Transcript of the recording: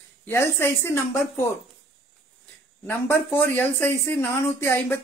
L size number 4, number 4 L size 450.